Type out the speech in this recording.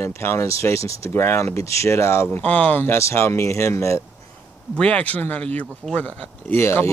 And pounded his face into the ground and beat the shit out of him. That's how me and him met. We actually met a year before that. Yeah.